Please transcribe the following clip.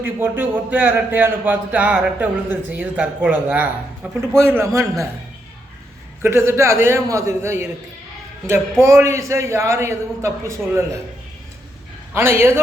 போட்டு ஒத்தையா ரெட்டையான்னு பார்த்துட்டு ரெட்டை விழுந்துருச்சு, இது தற்கொலை தான் அப்படின்ட்டு போயிடலாமா என்ன? கிட்டத்தட்ட அதே மாதிரி தான் இருக்குது. இந்த போலீஸை யாரும் எதுவும் தப்பு சொல்லலை. ஆனால் ஏதோ.